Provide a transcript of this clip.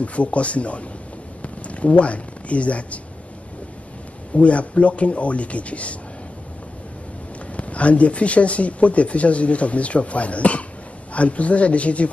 Focusing on. One is that we are blocking all leakages. And the efficiency, both the efficiency unit of Ministry of Finance and Presidential Initiative.